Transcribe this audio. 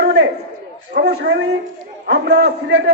কারণে সমসাময়িক আমরা সিলেটের।